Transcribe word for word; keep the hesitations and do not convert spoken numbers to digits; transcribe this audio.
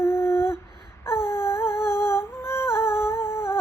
เ